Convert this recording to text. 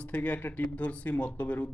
থেকে একটা টিপ ধরছি মতলবের।